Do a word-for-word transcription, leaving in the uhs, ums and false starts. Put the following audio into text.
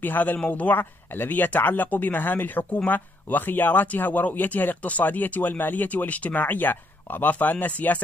بهذا الموضوع الذي يتعلق بمهام الحكومة وخياراتها ورؤيتها الاقتصادية والمالية والاجتماعية. وأضاف أن سياسة.